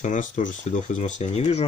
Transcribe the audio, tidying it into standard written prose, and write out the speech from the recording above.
У нас тоже следов износа я не вижу.